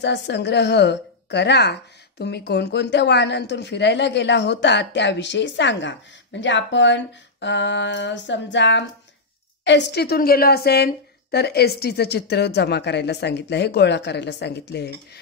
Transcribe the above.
संग्रह करा. तुम्ही कोणकोणत्या वाहनांतून फिरायला गेला होता त्याविषयी सांगा. म्हणजे आपण समजा एसटीतून गेलो असेल तर एसटीचं चित्र जमा करायला सांगितलं आहे, गोळा करायला सांगितलं आहे.